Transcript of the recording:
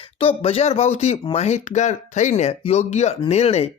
તો બજાર ભાવથી માહિતગાર થઈને યોગ્ય નિર્ણય.